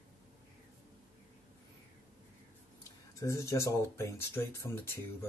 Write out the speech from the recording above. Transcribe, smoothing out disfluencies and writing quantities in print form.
So this is just oil paint straight from the tube.